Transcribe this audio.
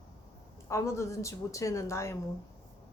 아무도 눈치 못 채는 나의 몸.